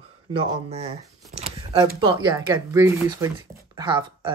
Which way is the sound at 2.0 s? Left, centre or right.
Centre.